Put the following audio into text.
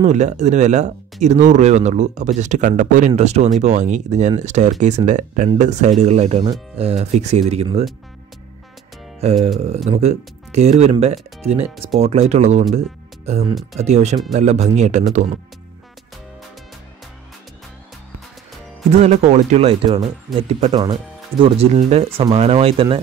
ഒന്നുമില്ല, ഇതിന് വില 200 രൂപ വന്നുള്ളൂ. അപ്പോൾ ജസ്റ്റ് കണ്ടപ്പോൾ ഒരു ഇൻട്രസ്റ്റ് തോന്നിയപ്പോൾ വാങ്ങി. ഇത് ഞാൻ സ്റ്റെയർ കേസിന്റെ രണ്ട് സൈഡുകളിലായിട്ടാണ് ഫിക്സ് ചെയ്തിരിക്കുന്നത്. നമുക്ക് കയറി വരുമ്പോൾ ഇതിന് സ്പോട്ട് ലൈറ്റ് ഉള്ളതുകൊണ്ട് അത്യാവശ്യം നല്ല ഭംഗിയായിട്ട് തന്നെ തോന്നും. ഇത് നല്ല ക്വാളിറ്റിയുള്ള ഐറ്റമാണ്, നെറ്റിപ്പട്ടമാണ്. ഇത് ഒറിജിനലിന്റെ സമാനമായി തന്നെ.